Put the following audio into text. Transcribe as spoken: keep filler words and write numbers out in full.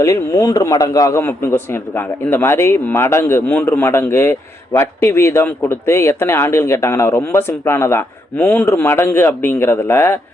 மூன்று மடங்காகும் அப்படின்னு கொஸ்டின் இருக்காங்க. இந்த மாதிரி மடங்கு, மூன்று மடங்கு வட்டி வீதம் கொடுத்து எத்தனை ஆண்டுகள் கேட்டாங்கன்னா ரொம்ப சிம்பிளானதான். மூன்று மடங்கு அப்படிங்கிறதுல.